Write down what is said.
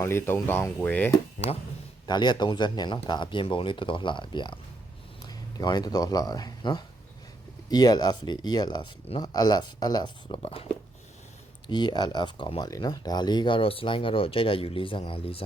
လေး3000ခွဲနော်ဒါလေးက32နော်ဒါအပြင်ပုံလေးတော်တော်လှတယ်ဗျဒီကောင်လေးတော်တော်လှတယ်နော် ELF လေး ELF နော် LF LF လို့ပါ ELF ကောင်းပါလေနော်ဒါလေးကတော့ slide ကတော့ကြိုက်တာယူ45။